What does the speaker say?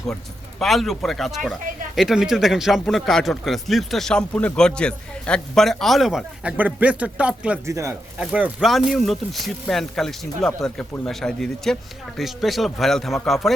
Gorgeous, পালের উপরে কাজ করা। এটা নিচে দেখেন সম্পূর্ণ কাট আউট করা, স্লিভসটা সম্পূর্ণ গর্জিয়াস, একবারে অল ওভার, একবারে best top class designer, একবারে ব্র্যান্ড নিউ নতুন শিপম্যান কালেকশনগুলো আপনাদেরকে পূর্ণিমা শাড়ি দিয়ে দিচ্ছে একটা স্পেশাল ভাইরাল ধামাকা অফারে।